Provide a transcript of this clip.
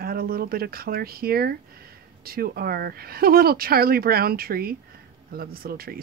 Add a little bit of color here to our little Charlie Brown tree. I love this little tree.